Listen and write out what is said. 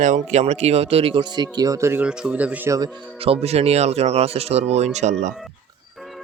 এবং কি আমরা কীভাবে তৈরি করছি, কীভাবে তৈরি করলে সুবিধা বেশি হবে, সব বিষয় নিয়ে আলোচনা করার চেষ্টা করবো ইনশাল্লাহ।